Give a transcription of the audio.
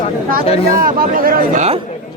4 মণ। হ্যাঁ।